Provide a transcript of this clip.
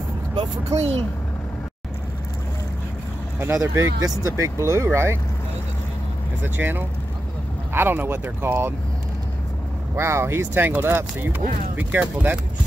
Both for clean. Another big, this one's a big blue, right? Is a channel? I don't know what they're called. Wow, he's tangled up, so you ooh, be careful. That.